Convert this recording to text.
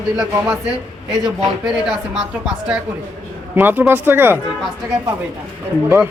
আলহামদুলিল্লাহ কম আছে। এই যে বল পেন, এটা আছে মাত্র 5 টাকা করে। মাত্র 5 টাকা? জি, 5 টাকায় পাবে এটা। বাহ।